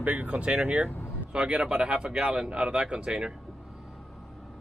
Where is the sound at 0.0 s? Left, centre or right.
Right.